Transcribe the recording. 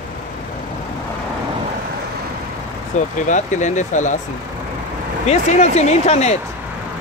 So, Privatgelände verlassen. Wir sehen uns im Internet.